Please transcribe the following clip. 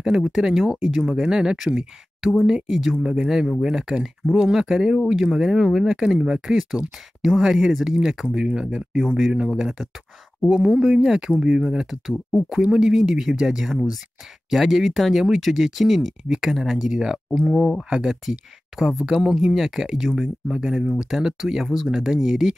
Kane guteranyaho 1810 tubone 1844. Muri uwo mwaka rero w'1844 nyuma ya Kristo niho hari iherezo ry'imyaka 2300. Uwo mubumbe w'imyaka 2300 ukuyemo n'ibindi bihe bya gihanuzi byagiye bitangira muri icyo gihe kinini bikanarangirira umwo hagati. Twavugamo nk'imyaka 1260 yavuzwe na Daniyeli.